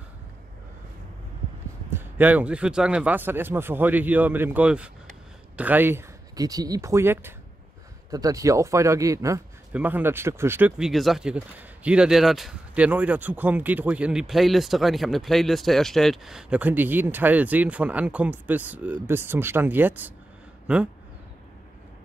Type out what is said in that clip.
Ja, Jungs, ich würde sagen, dann war's das erstmal für heute hier mit dem Golf 3 GTI Projekt. Dass das hier auch weitergeht, ne? Wir machen das Stück für Stück. Wie gesagt, jeder, der neu dazukommt, geht ruhig in die Playliste rein. Ich habe eine Playliste erstellt. Da könnt ihr jeden Teil sehen, von Ankunft bis zum Stand jetzt. Ne?